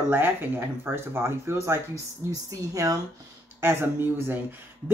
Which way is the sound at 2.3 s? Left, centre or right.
Right.